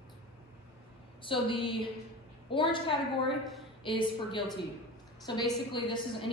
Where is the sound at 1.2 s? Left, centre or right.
Centre.